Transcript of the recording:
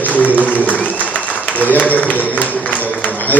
இருந்து இந்த இயக்கத்தில் இணைத்துக் கொண்ட உங்கள்.